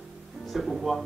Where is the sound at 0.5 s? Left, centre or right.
Centre.